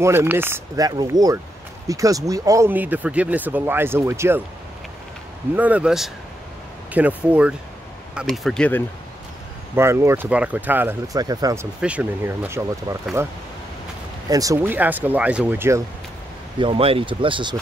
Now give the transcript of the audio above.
Want to miss that reward, because we all need the forgiveness of Allah Azza wa Jal. None of us can afford to be forgiven by our Lord Tabarak wa Ta'ala. Looks like I found some fishermen here, mashallah tabarakallah. And so we ask Allah Azza wa Jal, the Almighty, to bless us with